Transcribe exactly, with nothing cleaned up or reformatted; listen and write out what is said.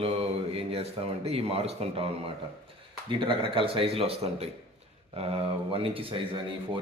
ఏం చేస్తామంటే ఇవి మారుస్తుంటాం అనమాట. దీంట్లో రకరకాల సైజులు వస్తుంటాయి. One inch size అని, ఫోర్.